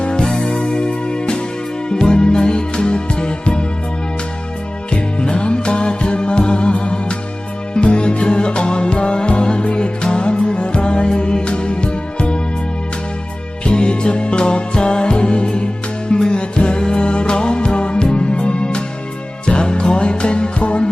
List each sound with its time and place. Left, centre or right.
0.0 s music: left
4.9 s music: left
13.7 s music: left